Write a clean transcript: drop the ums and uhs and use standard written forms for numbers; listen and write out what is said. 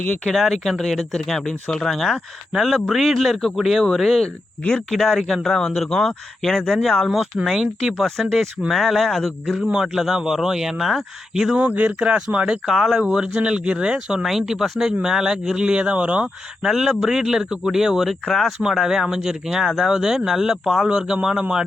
கிடாரி கன்று எடுத்திருக்கேன் அப்படின்னு சொல்கிறாங்க. நல்ல ப்ரீடில் இருக்கக்கூடிய ஒரு கிர் கிடாரி கன்றாக வந்திருக்கும். எனக்கு தெரிஞ்சு ஆல்மோஸ்ட் 90% மேலே அது கிர் மாட்டில் தான் வரும். ஏன்னா இதுவும் கிர் கிராஸ் மாடு, காலை ஒரிஜினல் கிர்ரு. ஸோ 90% மேலே கிர்லேயே தான் வரும். நல்ல ப்ரீடில் இருக்கக்கூடிய ஒரு கிராஸ் மாடாகவே அமைஞ்சிருக்குங்க. அதாவது நல்ல பால் வர்க்கமான மாடு.